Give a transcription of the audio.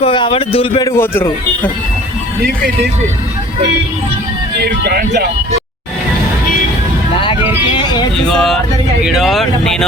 కాబట్టి ధూల్పేట పోతురు. ఇగో ఈడో నేను.